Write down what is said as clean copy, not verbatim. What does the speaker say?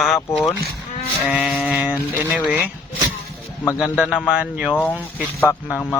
Kahapon. And anyway, maganda naman yung feedback ng mga